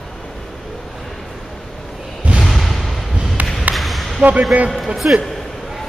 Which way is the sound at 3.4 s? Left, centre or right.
Right.